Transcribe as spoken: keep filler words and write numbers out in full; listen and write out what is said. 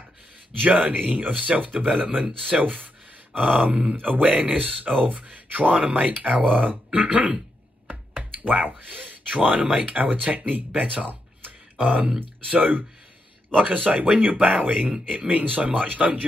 Journey of self-development, self, um, awareness of trying to make our, wow, trying to make our technique better. Um, so, like I say, when you're bowing, it means so much. Don't just